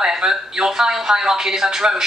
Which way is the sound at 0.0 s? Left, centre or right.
Centre.